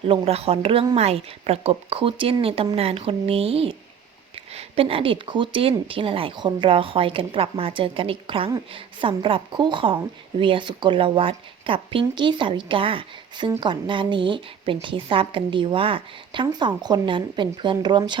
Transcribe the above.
ลงละครเรื่องใหม่ประกบคู่จิ้นในตำนานคนนี้ เป็นอดีตคู่จิ้นที่หลายๆ คนรอคอยกันกลับมาเจอกันอีกครั้งสำหรับคู่ของเวียร์ ศุกลวัฒน์กับพิงกี้สาวิกา ซึ่งก่อนหน้านี้เป็นที่ทราบกันดีว่าทั้งสองคนนั้นเป็นเพื่อนร่วมช่อง